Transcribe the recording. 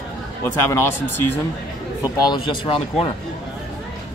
Let's have an awesome season. Football is just around the corner.